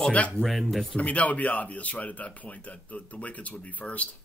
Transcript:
Well, that, Ren, that's I mean, that would be obvious, right, at that point, that the wickets would be first.